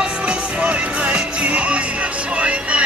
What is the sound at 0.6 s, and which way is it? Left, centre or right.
Music, right.